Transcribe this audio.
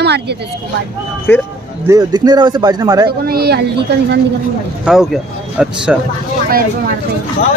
मार दिया था इसको बाज। फिर दिखने रहा वैसे बाज ने मारा है। देखो ना, ये हल्दी का निशान दिख रहा है। हाँ, हो गया, अच्छा। पैर पे मारते हैं।